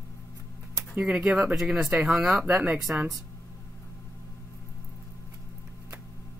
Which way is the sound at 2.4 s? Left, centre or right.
Right.